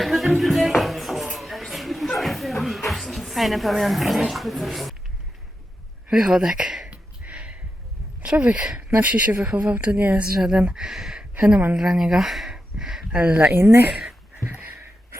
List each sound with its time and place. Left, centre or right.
0.0 s music: centre
6.1 s speech: centre
6.8 s a sound: right
8.9 s speech: right
10.3 s speech: centre
11.3 s speech: right; by 12.5 s centre
12.5 s a sound: centre
13.1 s speech: right
13.6 s speech: right
13.9 s speech: centre